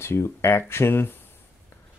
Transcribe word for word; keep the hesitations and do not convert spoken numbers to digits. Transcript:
To action.